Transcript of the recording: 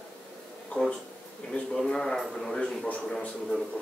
Coach, εμείς μπορούμε να γνωρίζουμε πώς ασχολούμαστε με το.